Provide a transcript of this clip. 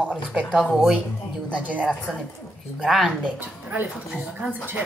Rispetto a voi di una generazione più grande. Cioè, però le foto delle vacanze c'erano.